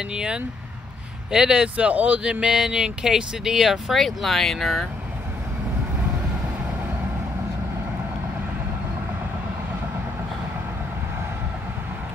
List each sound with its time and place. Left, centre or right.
0.1 s speech: centre
2.4 s speech: centre
3.9 s speech: centre